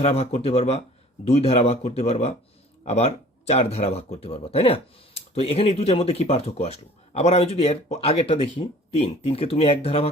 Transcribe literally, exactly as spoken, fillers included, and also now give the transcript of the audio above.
ধারা ভাগ করতে পারবা, দুই ধারা ভাগ করতে পারবা, আবার চার ধারা ভাগ করতে পারবা, তাই না? তো এখানে এই দুইটার মধ্যে কি পার্থক্য আসলো? আবার আমি যদি এর আগেরটা দেখি, তিন, তিনকে তুমি এক ধারা ভাগ।